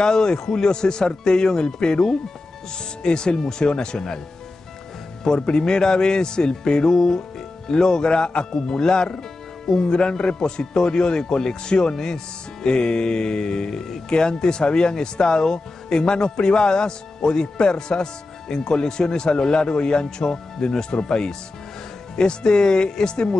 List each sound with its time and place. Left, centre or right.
0.0 s speech: left
5.2 s speech: left